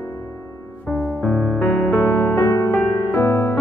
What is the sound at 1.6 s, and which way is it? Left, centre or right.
Music, left.